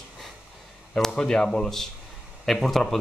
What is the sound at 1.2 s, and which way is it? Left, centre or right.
Speech, centre.